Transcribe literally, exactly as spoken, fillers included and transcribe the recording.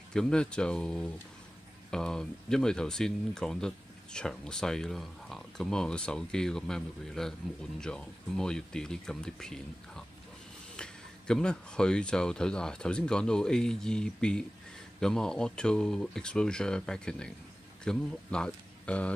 咁咧就誒、呃，因為頭先講得詳細啦嚇，咁我個手機個 memory 咧滿咗，咁我要 delete 咁啲片嚇。咁咧佢就頭啊頭先講到 A E B，咁啊 Auto Exposure Bracketing，咁嗱誒。